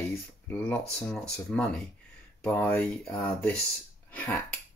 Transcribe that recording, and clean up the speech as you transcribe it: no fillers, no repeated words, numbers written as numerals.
Lots and lots of money by this hack.